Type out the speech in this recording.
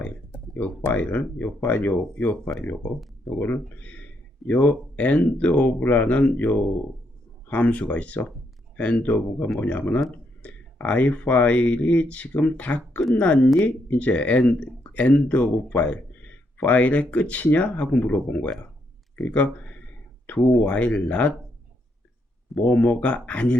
요 파일을 요 파일 요 파일 요거를 요 end of라는 요 함수가 있어. end of가 뭐냐면은 i 파일이 지금 다 끝났니? 이제 end of file, 파일의 끝이냐 하고 물어본 거야. 그러니까 do while not 뭐뭐가 아닐.